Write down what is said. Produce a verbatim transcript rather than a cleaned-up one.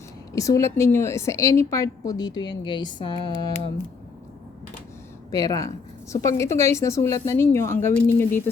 Isulat ninyo sa any part po dito yan guys sa pera. So pag ito guys nasulat na ninyo, ang gawin ninyo dito.